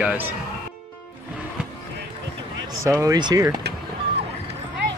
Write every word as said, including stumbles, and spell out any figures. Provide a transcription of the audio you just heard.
Guys. So he's here.